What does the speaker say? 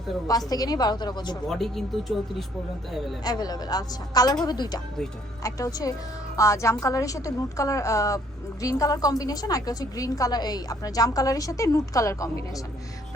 5 থেকে নিয়ে 12-13 বছর। বডি কিন্তু 34 পর্যন্ত অ্যাভেলেবল। অ্যাভেলেবেল। আচ্ছা, কালার হবে দুইটা। দুইটা। একটা হচ্ছে জাম কালারের সাথে নুট colour, green colour combination, আর একটা হচ্ছে গ্রিন কালার, এই আপনার জাম কালারের সাথে নুট কালার কম্বিনেশন।